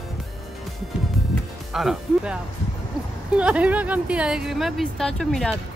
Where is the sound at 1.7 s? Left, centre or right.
Centre.